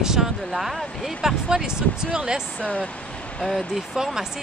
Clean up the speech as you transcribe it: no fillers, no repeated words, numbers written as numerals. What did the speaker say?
Champs de lave et parfois les structures laissent des formes assez